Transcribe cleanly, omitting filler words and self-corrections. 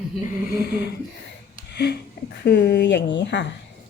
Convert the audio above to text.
คืออย่างนี้ค่ะ